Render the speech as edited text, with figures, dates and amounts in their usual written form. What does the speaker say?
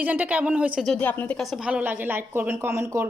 ডিজাইনটা কেমন হয়েছে যদি আপনাদের কাছে ভালো লাগে লাইক করবেন, কমেন্ট করবেন।